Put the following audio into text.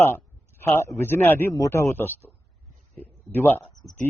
हा विझण्याआधी मोठा होत असतो. दिवा.